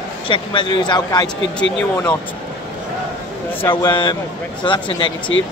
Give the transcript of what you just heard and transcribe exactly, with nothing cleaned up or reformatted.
checking whether he was okay to continue or not. So, um, so that's a negative.